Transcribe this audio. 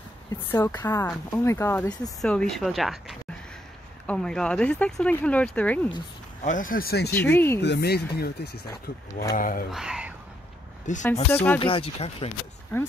It's so calm. Oh my god, this is so beautiful, Jack. Oh my god, this is like something from Lord of the Rings. Oh, that's what I was saying to you. The amazing thing about this is like, wow. Wow. This, I'm so glad you capturing this. I'm